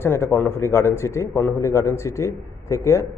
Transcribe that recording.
এটা Karnaphuli garden city. Karnaphuli garden city থেকে।